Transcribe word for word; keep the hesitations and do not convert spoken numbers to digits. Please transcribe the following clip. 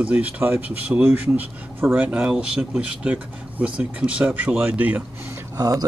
These types of solutions. For right now, we'll simply stick with the conceptual idea. Uh,